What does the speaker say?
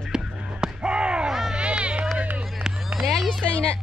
Now you seen it.